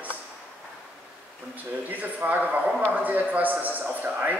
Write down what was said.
Und diese Frage, warum machen Sie etwas, das ist auf der einen